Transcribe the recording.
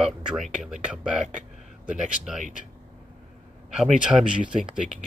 Out and drink and then come back the next night. How many times do you think they can